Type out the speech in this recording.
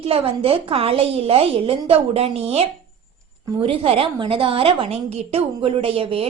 வீட்டில் வந்து காலையில் எழுந்த உடனே முருகரை மனதார வணங்கிட்டு உங்களுடைய